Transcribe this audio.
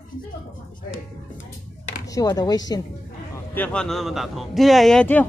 是我的微信。电话能不能打通？对呀，电。